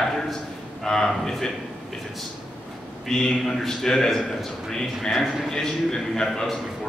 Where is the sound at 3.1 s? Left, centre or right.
Centre.